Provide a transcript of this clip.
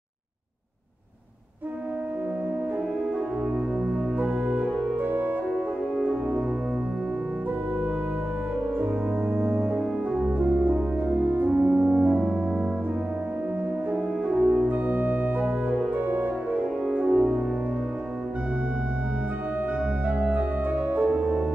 (no speech)